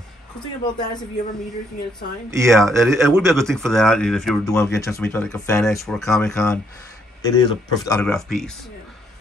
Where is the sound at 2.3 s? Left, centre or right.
Centre.